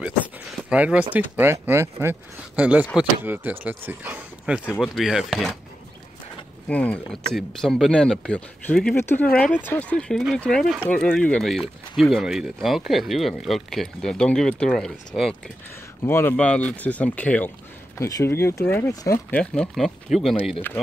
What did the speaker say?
Rabbits. Right, Rusty? Right. Let's put you to the test. Let's see. Let's see what we have here. Let's see, some banana peel. Should we give it to the rabbits, Rusty? Should we give it to the rabbits? Or are you gonna eat it? You're gonna eat it. Okay, you're gonna, okay. Don't give it to rabbits. Okay. What about, let's see, some kale. Should we give it to rabbits? No? Yeah, no. You're gonna eat it.